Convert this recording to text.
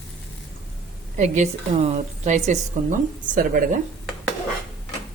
Egg rice వేసుకుందాం సరిపడగా.